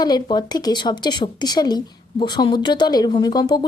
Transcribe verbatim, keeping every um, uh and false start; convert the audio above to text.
সালের পর থেকে সবচেয়ে শক্তিশালী সমুদ্রতলের ভূমিকম্প।